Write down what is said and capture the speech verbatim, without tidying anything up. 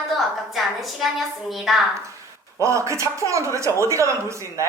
하나도 아깝지 않은 시간이었습니다. 와, 그 작품은 도대체 어디 가면 볼 수 있나요?